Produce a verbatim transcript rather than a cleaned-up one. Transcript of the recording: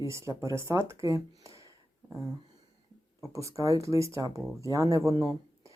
Після пересадки опускають листя або в'яне воно.